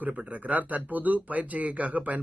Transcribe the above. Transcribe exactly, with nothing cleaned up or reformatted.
குறிப்பிட்டிருக்கிறார். தற்போது பயிர்ச்செய்கைக்காக பயன்.